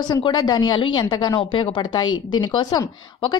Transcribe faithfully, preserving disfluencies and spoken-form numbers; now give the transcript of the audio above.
కోసం కూడా ధనియాలు ఎంతగానో ఉపయోగపడతాయి. దీనికోసం ఒక